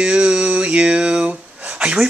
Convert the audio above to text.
You. Are you ready?